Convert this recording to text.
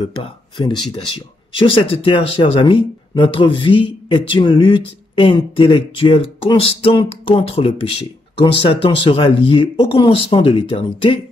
Pas. Fin de citation. Sur cette terre, chers amis, notre vie est une lutte intellectuelle constante contre le péché. Quand Satan sera lié au commencement de l'éternité,